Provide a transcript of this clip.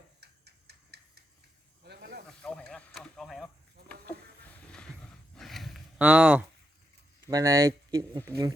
เกาไหนะ เกาไหเอา เอาไปไหนกิน